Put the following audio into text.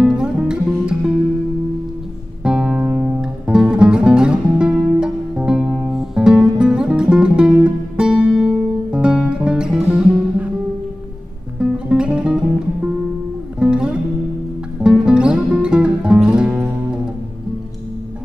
(no speech)